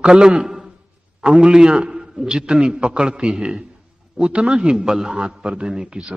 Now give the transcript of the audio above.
कलम अंगुलियां जितनी पकड़ती हैं उतना ही बल हाथ पर देने की जरूरत।